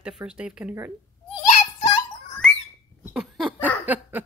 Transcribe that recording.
The first day of kindergarten? Yes, I